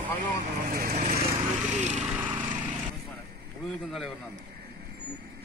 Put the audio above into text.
முழுவதுக்கும் தலைவர் நான்.